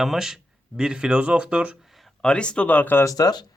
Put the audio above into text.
Bir filozoftur. Aristo da arkadaşlar.